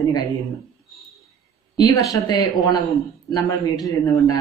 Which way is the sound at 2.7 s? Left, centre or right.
Centre.